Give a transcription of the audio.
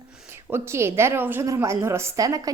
Окей, дерево вже нормально росте.